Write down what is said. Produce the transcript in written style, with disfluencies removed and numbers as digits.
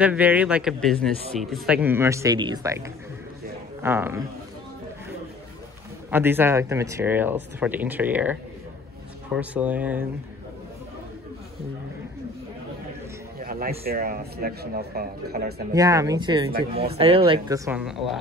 A very like a business seat. It's like Mercedes, like. Oh, these are like the materials for the interior. It's porcelain. Yeah, I like their selection of colors and Yeah, me too. Me too. I really like this one a lot.